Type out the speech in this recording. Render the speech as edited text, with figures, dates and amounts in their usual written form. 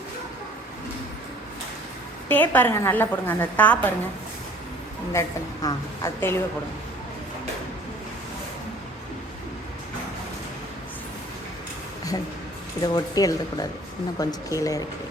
தே பாருங்க, நல்லா போடுங்க. அந்த தா பாருங்க இந்த இடத்துல. அது தெளிவாக போடுங்க. இதை ஒட்டி எழுதக்கூடாது, இன்னும் கொஞ்சம் கீழே இருக்குது.